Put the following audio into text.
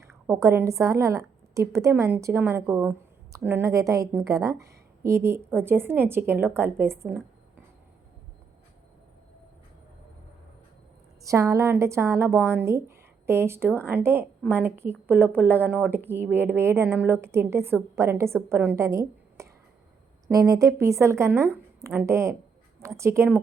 ఒక 2 సార్లు అలా తిప్పితే మంచిగా మనకు నున్నగైతే అవుతుంది కదా. ఇది వచ్చేసి నేను చికెన్లో కలిపేస్తున్నా. చాలా అంటే చాలా బాగుంది టేస్ట్. అంటే మనకి పుల్ల పుల్లగా నోటికి వేడి వేడి అన్నంలోకి తింటే సూపర్ అంటే సూపర్ ఉంటుంది. నేనైతే పీసల కన్నా అంటే చికెన్.